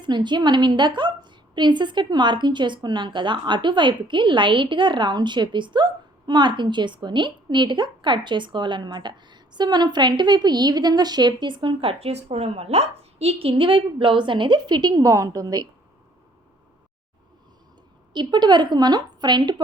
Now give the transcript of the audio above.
నుంచి మనం ఇందాక princess cut marking చేసుకున్నాం కదా, అటువైపుకి లైట్గా రౌండ్ షేప్ ఇస్తూ మార్కింగ్ చేసుకొని నీట్గా కట్ చేసుకోవాలన్నమాట. సో మనం ఫ్రంట్ వైపు ఈ విధంగా షేప్ తీసుకొని కట్ చేసుకోవడం వల్ల ఈ కింది వైపు బ్లౌజ్ అనేది ఫిట్టింగ్ బాగుంటుంది. ఇప్పటి వరకు మనం ఫ్రంట్